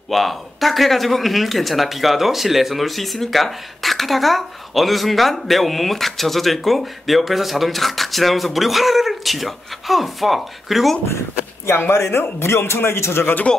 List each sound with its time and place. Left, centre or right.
0.1 s speech: centre
11.9 s a man's voice: left